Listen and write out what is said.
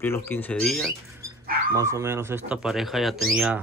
Los 15 días. Más o menos esta pareja ya tenía.